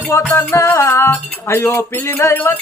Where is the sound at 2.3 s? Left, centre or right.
Left.